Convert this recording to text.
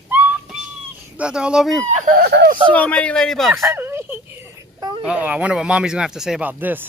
They're all over you. So many ladybugs. Uh-oh, I wonder what mommy's gonna have to say about this.